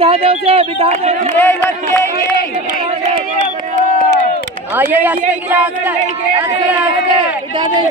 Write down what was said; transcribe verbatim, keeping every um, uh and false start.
बिठा दे उसे, बिठा दे। ये ये ये हाँ, ये।